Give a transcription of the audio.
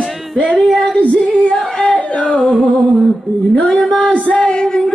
Baby, I can see your halo. You know you're my saving.